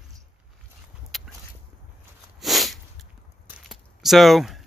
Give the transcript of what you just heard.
So